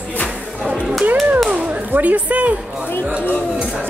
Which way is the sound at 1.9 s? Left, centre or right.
Right.